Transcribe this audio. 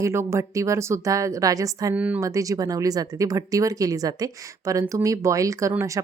काही लोक भट्टीवर सुद्धा, राजस्थानमध्ये जी बनवली जाते ती भट्टीवर केली जाते, परंतु मी बॉईल करून अशा.